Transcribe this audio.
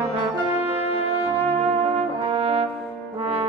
(no speech)